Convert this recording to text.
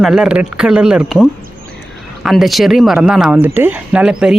நல்லா ரெட் கலரில் இருக்கும். அந்த செர்ரி மரம் தான் நான் வந்துட்டு நல்ல பெரிய.